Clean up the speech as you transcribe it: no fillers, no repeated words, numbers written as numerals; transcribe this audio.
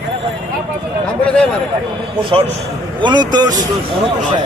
Anutosh.